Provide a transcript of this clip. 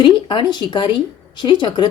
आणि शिकारी श्रीचक्र.